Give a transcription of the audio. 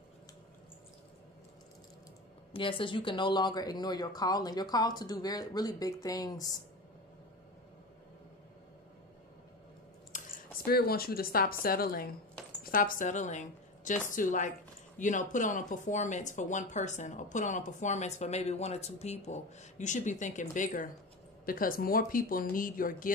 Yeah, it says you can no longer ignore your calling. You're called to do very, really big things. Spirit wants you to stop settling. Stop settling just to, like, put on a performance for one person or put on a performance for maybe one or two people. You should be thinking bigger because more people need your gift.